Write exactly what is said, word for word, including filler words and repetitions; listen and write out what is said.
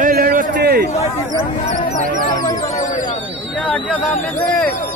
बच्चे। सामने से।